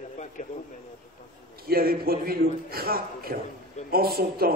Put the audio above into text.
Qui avait produit le crack en son temps.